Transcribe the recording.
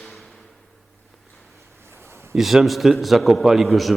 I z zemsty zakopali go żywego.